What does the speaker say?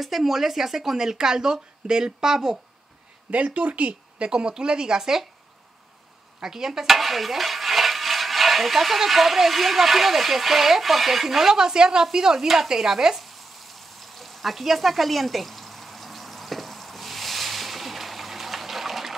Este mole se hace con el caldo del pavo, del turkey, de como tú le digas, ¿eh? Aquí ya empecé a freír, ¿eh? El caso de cobre es bien rápido de que esté, ¿eh? Porque si no lo vacías rápido, olvídate, mira, ¿ves? Aquí ya está caliente.